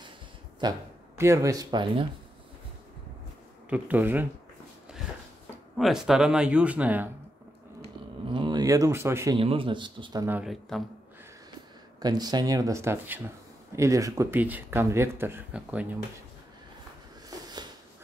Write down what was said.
Так, первая спальня. Тут тоже. Ну, сторона южная. Ну, я думаю, что вообще не нужно это устанавливать. Там кондиционер достаточно. Или же купить конвектор какой-нибудь.